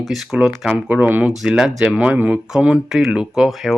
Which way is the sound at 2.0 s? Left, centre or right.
Right.